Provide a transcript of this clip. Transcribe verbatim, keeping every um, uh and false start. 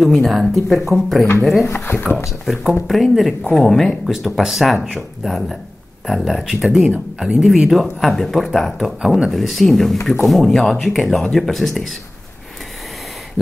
Illuminanti per comprendere che cosa? Per comprendere come questo passaggio dal, dal cittadino all'individuo abbia portato a una delle sindromi più comuni oggi, che è l'odio per se stessi.